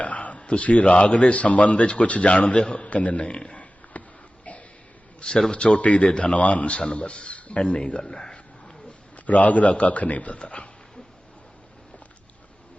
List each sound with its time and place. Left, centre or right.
0.0 s speech: left
2.6 s speech: centre
2.8 s a sound: left
5.6 s speech: left
7.6 s speech: centre
7.9 s a sound: centre
9.1 s speech: left